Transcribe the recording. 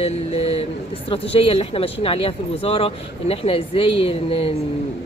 الاستراتيجية اللي إحنا ماشيين عليها في الوزارة، ان إحنا إزاي.